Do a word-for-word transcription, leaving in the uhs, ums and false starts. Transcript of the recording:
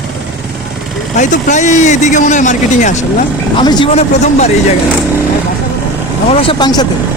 ভাই তো প্রায় এদিকে মনে হয় মার্কেটিংয়ে আসেন না? আমি জীবনে প্রথমবার এই জায়গায়। আমার বাসা পাংশাতে।